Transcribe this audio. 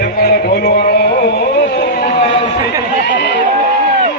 ઢોલવાળો.